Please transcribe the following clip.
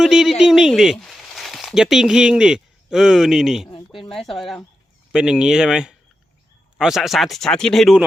ดูดีนิ่งๆดิ อย่าตีงคิงดิ เออ นี่นี่ เป็นไม้สอยเรา เป็นอย่างนี้ใช่ไหม เอาสาธิตให้ดูหน่อย